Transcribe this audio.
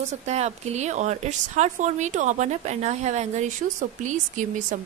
हो सकता है आपके लिए। और it's hard for me to open up and I have anger issue, so please give me some।